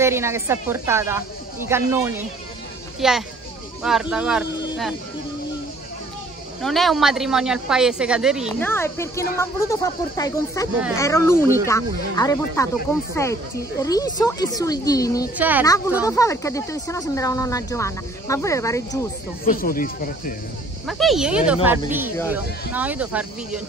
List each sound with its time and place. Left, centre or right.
0.0 s a woman's voice: centre
6.6 s a woman's voice: centre
15.3 s a woman's voice: centre
16.0 s speech: centre
19.4 s speech: left
20.8 s a woman's voice: centre